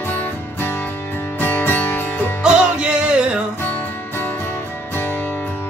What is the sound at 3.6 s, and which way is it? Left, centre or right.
Music, left.